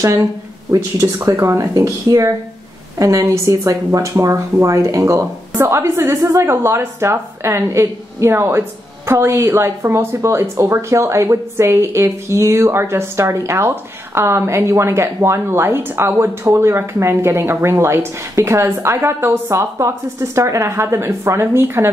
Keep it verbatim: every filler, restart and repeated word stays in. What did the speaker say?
Which you just click on, I think here, and then you see it's like much more wide angle. So obviously this is like a lot of stuff, and it, you know, it's probably like for most people it's overkill. I would say if you are just starting out um, and you wanna get one light, I would totally recommend getting a ring light, because I got those soft boxes to start and I had them in front of me kind of.